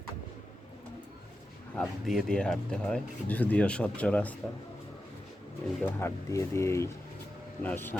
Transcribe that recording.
হাত দিয়ে দিয়ে হাঁটতে হয়, যদিও স্বচ্ছ রাস্তা, কিন্তু হাত দিয়ে দিয়েই আপনার।